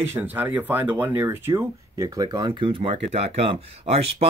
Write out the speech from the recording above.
How do you find the one nearest you? You click on KoonsMarket.com. Our sponsor.